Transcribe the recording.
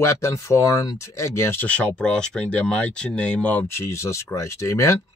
Weapon formed against us shall prosper in the mighty name of Jesus Christ. Amen.